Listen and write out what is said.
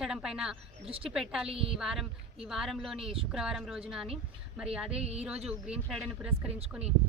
పైన దృష్టి పెట్టాలి ఈ వారంలోని శుక్రవారం రోజున అని. మరి అదే ఈరోజు గ్రీన్ ఫ్రైడేని పురస్కరించుకుని.